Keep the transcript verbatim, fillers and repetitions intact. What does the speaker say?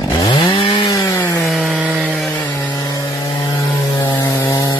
(no speech)